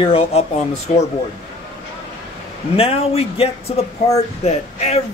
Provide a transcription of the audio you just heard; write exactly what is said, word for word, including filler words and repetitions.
Up on the scoreboard. Now we get to the part that every